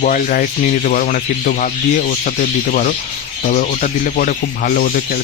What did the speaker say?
Boil rice নিয়ে নিতে পারো, মানে সিদ্ধ ভাত দিয়ে ওর সাথে দিতে পারো। তবে ওটা দিলে পরে খুব ভালো ওদের।